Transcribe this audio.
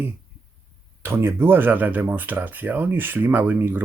To nie była żadna demonstracja. Oni szli małymi grupami.